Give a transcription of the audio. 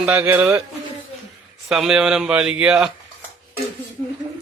ഉണ്ടാക്കരുത്, സംയമനം പാലിക്കുക.